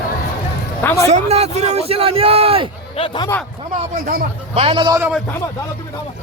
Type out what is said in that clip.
सोमनाथ सूर्यवंशीला न्याय. ए, थांबा थांबा, आपण थांबा, बायांना जाऊ द्या बाई, थांबा, झालं, तुम्ही थांबा.